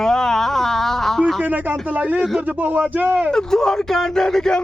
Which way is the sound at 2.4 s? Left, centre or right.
Right.